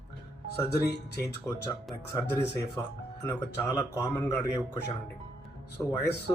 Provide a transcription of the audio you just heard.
Surgery చేయించుకోవచ్చా, like surgery సేఫా అని ఒక చాలా కామన్గా అడిగే ఒక క్వశ్చన్ అండి. సో వయస్సు.